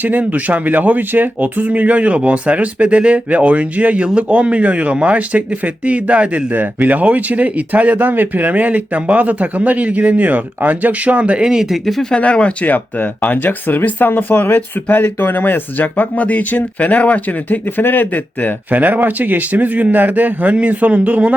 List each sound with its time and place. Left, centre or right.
0.0 s speech: right
6.5 s speech: right; by 11.7 s centre
11.7 s speech: centre
12.1 s speech: left
18.7 s speech: right